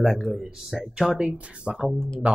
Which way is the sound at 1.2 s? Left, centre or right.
Right.